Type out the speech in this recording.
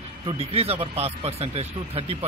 To decrease our pass percentage to 30%.